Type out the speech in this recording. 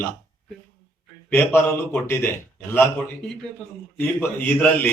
ಪೇಪರಲ್ಲೂ ಕೊಟ್ಟಿದೆ, ಎಲ್ಲ ಇದರಲ್ಲಿ.